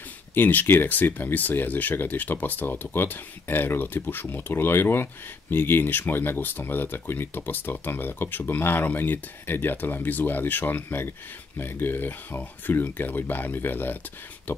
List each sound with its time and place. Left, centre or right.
0.3 s speech: left